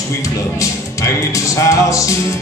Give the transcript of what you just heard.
Sweet love made his house.